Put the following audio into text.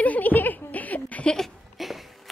In here.